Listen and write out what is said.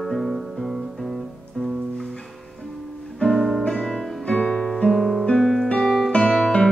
(no speech)